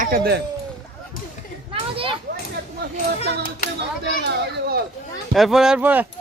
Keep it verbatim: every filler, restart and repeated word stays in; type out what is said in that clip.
একটা দে। এরপরে এরপরে।